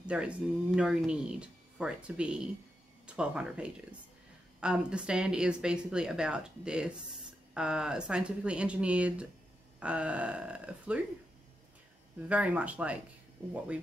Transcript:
There is no need for it to be 1,200 pages. The Stand is basically about this scientifically engineered flu, very much like what we've